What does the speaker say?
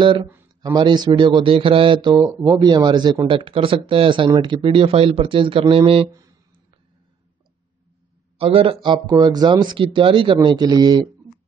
हमारी इस वीडियो को देख रहा है तो वो भी हमारे से कांटेक्ट कर सकता है असाइनमेंट की PDF file purchase करने में। अगर आपको एग्ज़ाम्स की तैयारी करने के लिए।